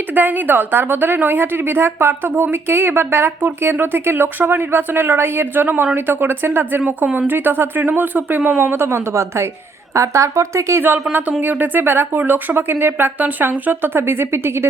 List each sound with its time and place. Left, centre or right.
0.1 s a woman's voice: right
11.3 s a woman's voice: right